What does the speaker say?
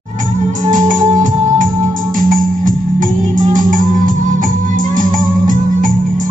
(no speech)